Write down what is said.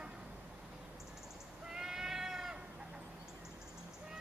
(no speech)